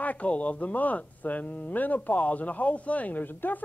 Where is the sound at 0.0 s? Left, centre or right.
Left.